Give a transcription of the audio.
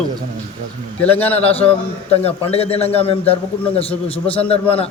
తెలంగాణ రాష్ట్ర వ్యాప్తంగా పండుగ దినంగా మేము జరుపుకుంటున్న శుభ సందర్భాన.